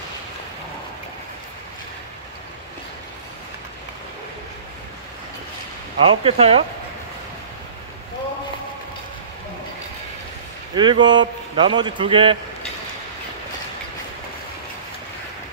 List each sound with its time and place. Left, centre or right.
6.0 s speech: right
10.7 s speech: centre